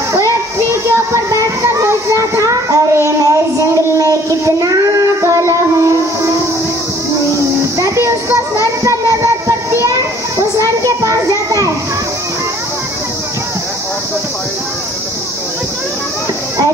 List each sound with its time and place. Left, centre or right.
0.7 s child singing: right
7.8 s music: right
8.8 s child singing: right
10.6 s a sound: right